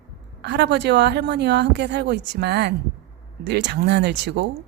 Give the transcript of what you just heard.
할아버지와 할머니와 함께 살고 있지만 늘 장난을 치고